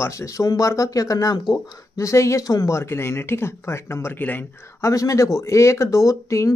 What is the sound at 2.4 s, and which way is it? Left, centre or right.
Speech, left.